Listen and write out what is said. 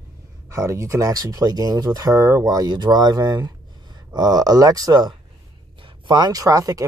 You can actually play games with her while you're driving. Alexa, find traffic.